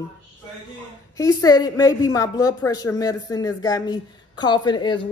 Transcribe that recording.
He said it may be my blood pressure medicine that's got me coughing as well.